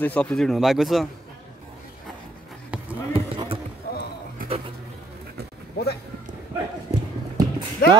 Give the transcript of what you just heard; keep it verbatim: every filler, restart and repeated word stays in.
Substitute हुनुभएको छ।